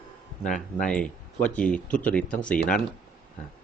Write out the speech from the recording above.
นะในวจีทุจริตทั้งสี่นั้น